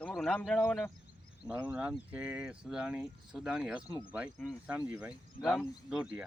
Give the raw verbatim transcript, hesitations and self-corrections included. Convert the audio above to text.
તમારું નામ જણાવો ને. મારું નામ છે સુદાણી સુદાણી હસમુખભાઈ હમ. શામજીભાઈ, ગામ? ગામ દોઢિયા.